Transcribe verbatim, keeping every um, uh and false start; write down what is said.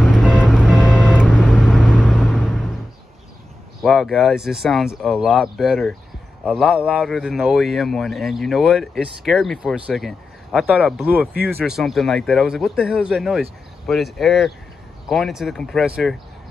Wow, guys, this sounds a lot better. A lot louder than the O E M one. And you know what? It scared me for a second. I thought I blew a fuse or something like that. I was like, what the hell is that noise? But it's air going into the compressor.